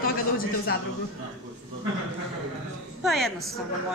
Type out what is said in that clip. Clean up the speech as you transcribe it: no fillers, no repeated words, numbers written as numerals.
Toga da uđete u zadrugu? Pa jednostavno,